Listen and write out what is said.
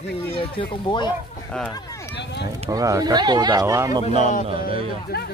Thì chưa công bố ạ. À, đấy, có cả các cô giáo mầm non ở đây.